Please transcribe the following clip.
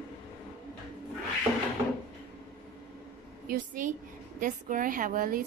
You see, the screen have a